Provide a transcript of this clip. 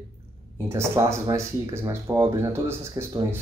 Entre as classes mais ricas e mais pobres, né? Todas essas questões.